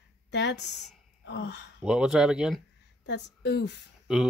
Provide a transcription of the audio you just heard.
That's... Oh. What was that again? That's oof.